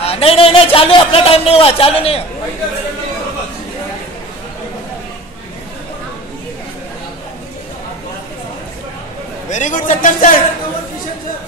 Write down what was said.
नहीं नहीं नहीं, चालू है, अपना टाइम नहीं हुआ, चालू नहीं है। Very good Sattam sir.